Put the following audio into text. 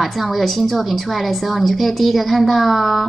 这样我有新作品出来的时候，你就可以第一个看到哦。